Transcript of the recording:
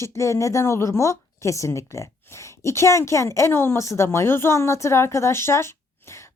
Eşitliğe neden olur mu? Kesinlikle. 2 enken n olması da mayozu anlatır arkadaşlar.